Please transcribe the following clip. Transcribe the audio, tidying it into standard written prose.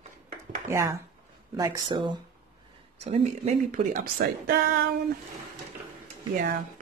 Yeah, like so. So let me put it upside down. Yeah.